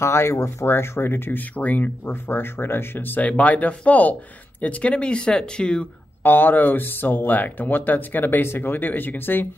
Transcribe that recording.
High refresh rate or to screen refresh rate, I should say. By default, it's going to be set to auto select. And what that's going to basically do, as you can see,